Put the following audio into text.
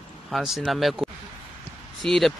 Hansen Ameko. See the